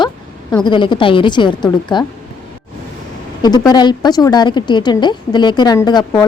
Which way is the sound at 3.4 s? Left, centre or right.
Centre.